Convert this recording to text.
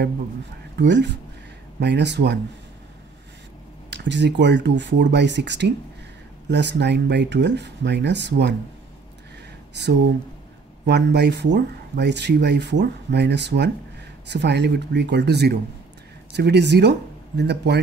12 minus 1, which is equal to 4 by 16 plus 9 by 12 minus 1. So 1 by 4 by 3 by 4 minus 1. So finally it will be equal to 0. So if it is 0, then the point